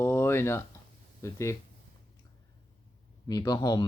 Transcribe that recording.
ยเนาะดูสิ มีผ้าห่ม